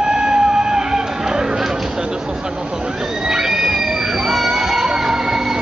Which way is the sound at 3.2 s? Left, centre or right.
Centre.